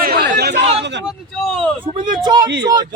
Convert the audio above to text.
শুভেন্দু চোর, চোর।